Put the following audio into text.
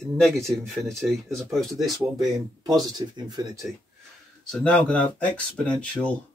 negative infinity, as opposed to this one being positive infinity. So now I'm going to have exponential.